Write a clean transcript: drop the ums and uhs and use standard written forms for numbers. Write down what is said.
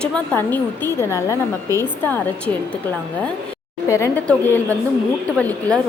கொஞ்சமாக தண்ணி ஊற்றி இதை நல்லா நம்ம பேஸ்ட்டாக அரைச்சி எடுத்துக்கலாங்க. பிரண்டை தொகையல் வந்து மூட்டு வலிக்கெலாம்.